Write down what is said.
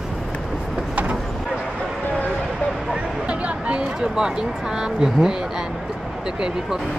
Here's your boarding time, your gate, and the gate we call.